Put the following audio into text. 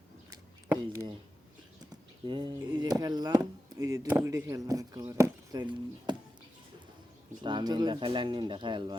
এই যে। এই যে খেললাম, এই যে দুই গুটি খেললাম একেবারে তাই। আমি দেখাইলাম, নি দেখাই।